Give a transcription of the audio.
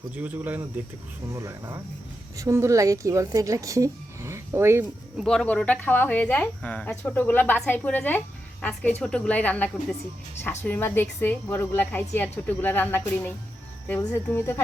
কচি কচিগুলো কিন্তু দেখতে খুব সুন্দর লাগে না? সুন্দর লাগে কি বলতো, এগুলা কি ওই বড় বড়টা খাওয়া হয়ে যায়। হ্যাঁ। আর ছোটগুলা বাছাই পড়ে যায়। আজকে ওই ছোটগুলাই রান্না করতেছি। শাশুড়ি মা দেখছে বড়গুলা খাইছি আর ছোটগুলা রান্না করি নেই, তাই বলছে তুমি তো।